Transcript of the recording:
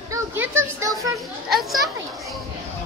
No, get some snow from outside.